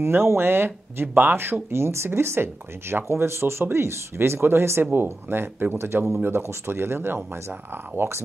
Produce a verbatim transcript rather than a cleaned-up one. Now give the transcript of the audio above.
Não é de baixo índice glicêmico. A gente já conversou sobre isso. De vez em quando eu recebo, né, pergunta de aluno meu da consultoria: Leandrão, mas a, a, o